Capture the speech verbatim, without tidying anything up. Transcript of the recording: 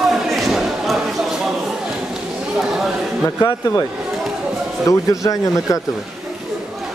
Накатывай. До удержания накатывай.